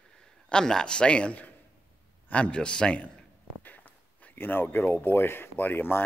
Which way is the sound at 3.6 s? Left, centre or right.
Left.